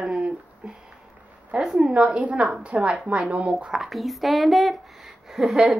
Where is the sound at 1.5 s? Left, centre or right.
Centre.